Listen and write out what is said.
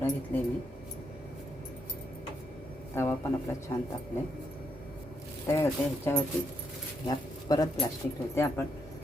घेतले मी. तवा पण आपला छान तापले. काय होते, ह्याच्यावरती ह्या परत प्लास्टिक ठेवते आपण.